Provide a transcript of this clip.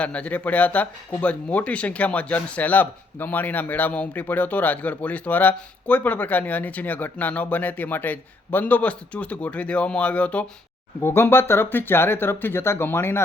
નજરે પડ્યા હતા. ખૂબ જ મોટી સંખ્યામાં જન સૈલાબ ગમાણીના મેળામાં ઉમટી પડ્યો હતો. રાજગઢ પોલીસ દ્વારા કોઈપણ પ્રકારની અનિચ્છનીય ઘટના ન બને તે માટે બંદોબસ્ત ચુસ્ત ગોઠવી દેવામાં આવ્યો હતો. ઘોઘંબા તરફથી ચારે તરફથી જતા ગમાણીના